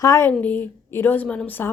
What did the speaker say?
hi అండి, ఈరోజు మనం